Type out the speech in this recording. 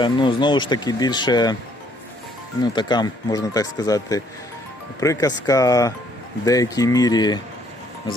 Ну, знову ж таки, більше, ну, така, можна так сказати, приказка в деякій мірі.